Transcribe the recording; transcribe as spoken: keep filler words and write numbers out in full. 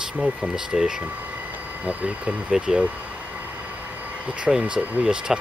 Smoke on the station. Not that you couldn't video. The trains that we as